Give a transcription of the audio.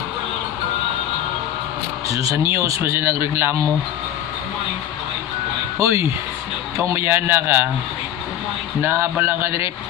So sa news pa siya nagreklamo. Hoy, ikaw mayana ka. Naa pa lang ka dire.